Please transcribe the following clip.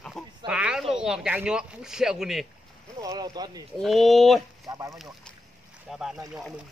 ปลามันบ่ออกจากเหยาะ มึงเชื่อกูนี่ มันออกแล้วตอนนี้ โอ้ย สาบานว่าเหยาะ สาบานว่าเหยาะมึง